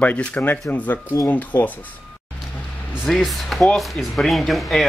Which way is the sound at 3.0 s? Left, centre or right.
Centre.